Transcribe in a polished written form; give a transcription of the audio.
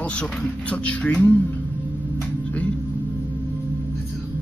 Also a touchscreen. See?